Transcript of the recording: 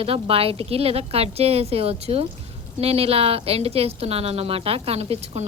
లేదా బయటికి లేదా కట్ చేసేయచ్చు. నేను ఇలా ఎండ్ చేస్తున్నాను అన్నమాట కనిపించకుండా.